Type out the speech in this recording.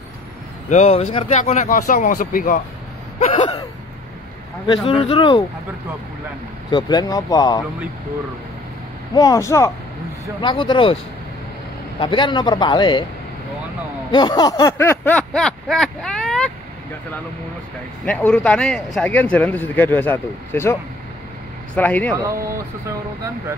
Loh, wis ngerti aku nek kosong wong sepi kok. Wis turu-turu. Hampir 2 bulan. 2 bulan ngopo? Belum libur. Mosok? Iya. Mlaku terus. Tapi kan ono perpale. Ono. Enggak selalu mulus, guys. Nek urutane saiki kan jalan 7321. Sesuk setelah ini apa? Kalau sesuai urutan berarti.